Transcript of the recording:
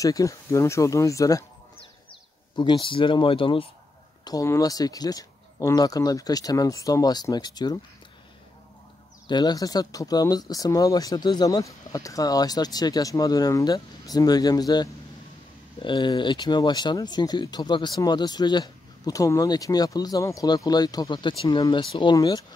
Şekil görmüş olduğunuz üzere bugün sizlere maydanoz tohumu nasıl ekilir, onun hakkında birkaç temel husustan bahsetmek istiyorum. Değerli arkadaşlar, toprağımız ısınmaya başladığı zaman artık ağaçlar çiçek açma döneminde bizim bölgemizde ekime başlanır. Çünkü toprak ısınmadığı sürece bu tohumların ekimi yapıldığı zaman kolay kolay toprakta çimlenmesi olmuyor.